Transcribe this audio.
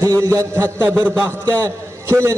Deyilgan katta bir baxtga kelin.